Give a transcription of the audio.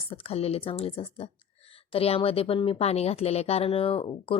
असतात, खाल्लेले चांगलेच असतात. तर यामध्ये पण मी पाणी घातलेलं आहे, कारण.